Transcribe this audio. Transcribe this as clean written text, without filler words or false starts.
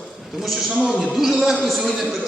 Тому що, шановні, дуже легко сьогодні.